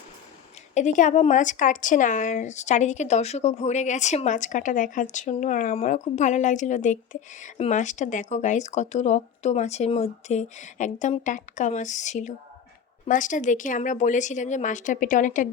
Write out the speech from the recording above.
এদিকে আবার মাছ কাটছে না, আর চারিদিকে দর্শকও ভরে গেছে মাছ কাটা দেখার জন্য। আর আমারও খুব ভালো লাগছিল দেখতে। মাছটা দেখো গাইস, কত রক্ত মাছের মধ্যে, একদম টাটকা মাছ ছিল। মাছটা দেখে আমরা বলেছিলাম যে মাছটার পেটে অনেকটা।